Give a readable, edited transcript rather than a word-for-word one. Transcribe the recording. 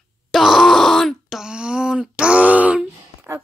Dun, dun, dun.